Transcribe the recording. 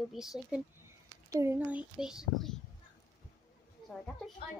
Be sleeping through the night, basically. So I got this.